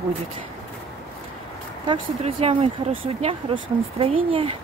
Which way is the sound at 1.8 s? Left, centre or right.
Centre.